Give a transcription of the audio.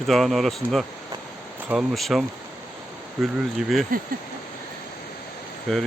Dağın arasında kalmışam bülbül gibi.